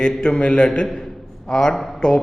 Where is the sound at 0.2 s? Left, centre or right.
Left.